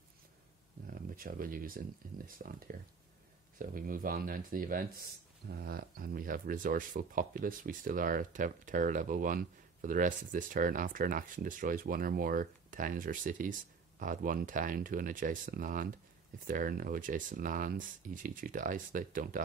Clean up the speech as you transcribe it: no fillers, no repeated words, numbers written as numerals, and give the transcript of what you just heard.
which I will use in this land here. So we move on then to the events, and we have Resourceful Populace. We still are at terror level 1. For the rest of this turn, after an action destroys one or more towns or cities, add one town to an adjacent land. If there are no adjacent lands, e.g. due to isolate, don't